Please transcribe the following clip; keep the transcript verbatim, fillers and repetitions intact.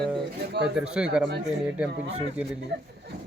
काहीतरी सोय करा. मग त्यांनी टेम्पोची सोय केलेली.